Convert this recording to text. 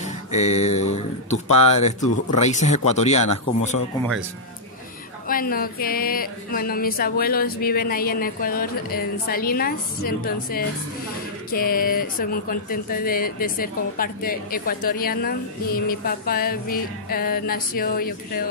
Tus padres, tus raíces ecuatorianas, ¿cómo es eso? Bueno, mis abuelos viven ahí en Ecuador, en Salinas, entonces que soy muy contenta de ser como parte ecuatoriana, y mi papá nació, yo creo,